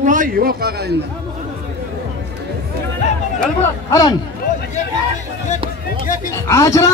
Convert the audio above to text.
Voy, yo'q ағайындар. Qarang.